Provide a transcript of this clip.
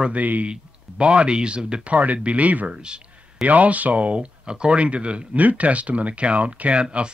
The bodies of departed believers. He also, according to the New Testament account, can